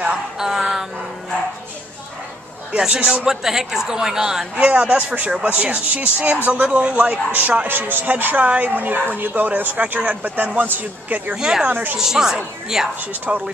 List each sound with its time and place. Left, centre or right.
0.4 s music: centre
2.7 s a man's voice: right
4.9 s a man's voice: right
11.3 s a man's voice: centre
11.6 s a man's voice: right
12.0 s a man's voice: centre
13.3 s speech: right